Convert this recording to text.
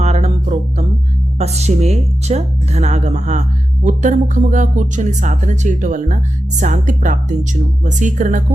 మారణం ప్రోక్తం పశ్చిమే చ ధనాగమః. ఉత్తరముఖముగా కూర్చొని సాధన చేయుట వలన శాంతి ప్రాప్తించును. వశీకరణకు.